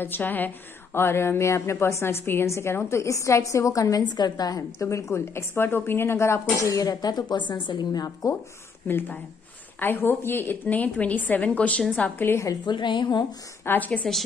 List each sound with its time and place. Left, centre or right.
0.0 s a woman's voice: left
4.0 s a woman's voice: left
4.7 s a woman's voice: left
8.8 s a woman's voice: left
12.3 s a woman's voice: left
12.6 s a woman's voice: left
13.7 s a woman's voice: left